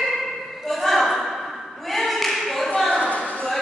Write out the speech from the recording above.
Go tunnel. Willie, go tunnel. Good.